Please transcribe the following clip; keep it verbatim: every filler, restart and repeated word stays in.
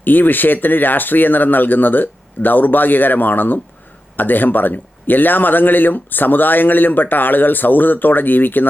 ഈ വിഷയത്തിന് രാഷ്ട്രീയ നിറം നൽകുന്നത് ദൗർഭാഗ്യകരമാണെന്നും അദ്ദേഹം പറഞ്ഞു. എല്ലാ മതങ്ങളിലും സമുദായങ്ങളിലും പെട്ട ആളുകൾ സൗഹൃദത്തോടെ ജീവിക്കുന്ന.